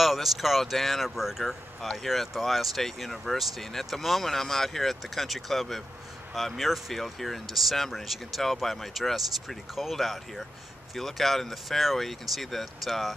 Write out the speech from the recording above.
Hello, this is Karl Danneberger here at the Ohio State University, and at the moment I'm out here at the Country Club of Muirfield here in December, and as you can tell by my dress, it's pretty cold out here. If you look out in the fairway, you can see that